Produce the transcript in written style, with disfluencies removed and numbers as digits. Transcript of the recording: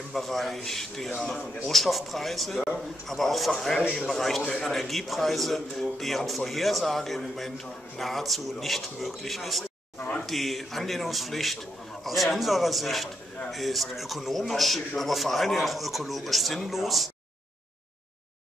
Im Bereich der Rohstoffpreise, aber auch vor allen Dingen im Bereich der Energiepreise, deren Vorhersage im Moment nahezu nicht möglich ist. Die Andienungspflicht aus unserer Sicht ist ökonomisch, aber vor allen Dingen auch ökologisch sinnlos.